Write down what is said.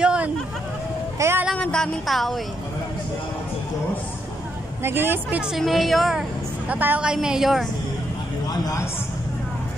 Yun. Kaya lang ang daming tao eh. Nag-i-speech si Mayor. Tatayo kay Mayor. Wallace.